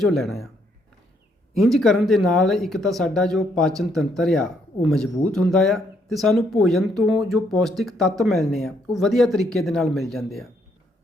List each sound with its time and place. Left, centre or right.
0.0 s speech: centre
1.5 s speech: centre